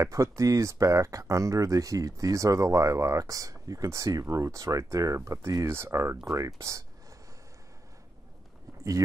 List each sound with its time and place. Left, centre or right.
0.0 s speech: right